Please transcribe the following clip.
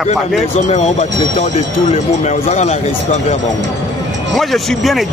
Maison mère yango batraitant de tous les mots, mais ozaka na respect envers bango. Moi, je suis bien.